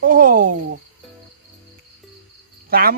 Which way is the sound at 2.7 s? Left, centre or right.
Right.